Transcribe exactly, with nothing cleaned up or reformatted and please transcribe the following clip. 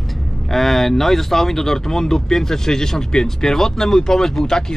E, no i zostało mi do Dortmundu pięćset sześćdziesiąt pięć. Pierwotny mój pomysł był taki,